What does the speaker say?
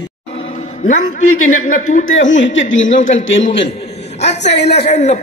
Nampi kinepna tute hung hi kit dingin jong kan tem uvin. Achaina kha in la.